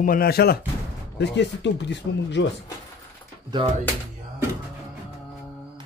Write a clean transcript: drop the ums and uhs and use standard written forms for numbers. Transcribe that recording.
Mâna așa la. Vezi că este tub de spumă jos. Da, ia.